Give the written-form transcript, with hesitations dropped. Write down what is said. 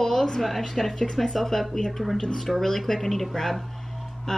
So I just gotta fix myself up. We have to run to the store really quick. I need to grab